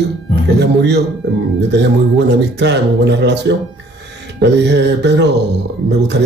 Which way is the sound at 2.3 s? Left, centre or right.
Right.